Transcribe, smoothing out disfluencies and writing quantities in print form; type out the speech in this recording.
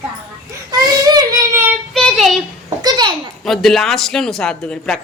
వద్దు, లాస్ట్లో నువ్వు సాద్దు కానీ ఇప్పుడు.